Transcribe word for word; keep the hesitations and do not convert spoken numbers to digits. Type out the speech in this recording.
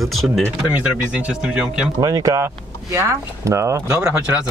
Trzy dni. Kto mi zrobi zdjęcie z tym ziomkiem? Monika. Ja? No. Dobra, chodź razem.